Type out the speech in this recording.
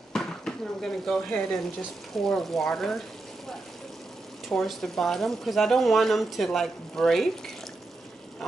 I'm going to go ahead and just pour water towards the bottom because I don't want them to like break. I